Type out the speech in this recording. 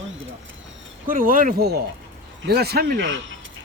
그리고 와는 보고 내가 3일을.